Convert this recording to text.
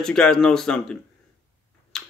You guys know something.